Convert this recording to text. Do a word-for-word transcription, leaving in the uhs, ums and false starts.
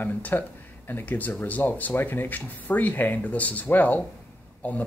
Diamond tip, and it gives a result. So I can actually freehand this as well on the